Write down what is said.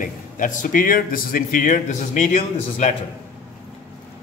That's superior, this is inferior, this is medial, this is lateral.